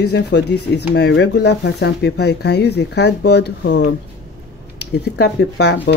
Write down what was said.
Using for this is my regular pattern paper. You can use a cardboard or a thicker paper, but